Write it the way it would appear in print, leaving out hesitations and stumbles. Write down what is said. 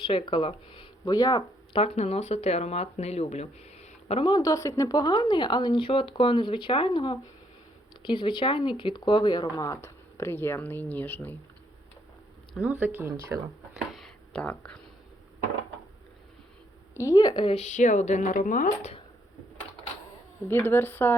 Пшикала, бо я так наносити аромат не люблю. Аромат досить непоганий, але нічого такого незвичайного. Такий звичайний квітковий аромат, приємний, ніжний. Ну, закінчила. Так. І ще один аромат від Versace.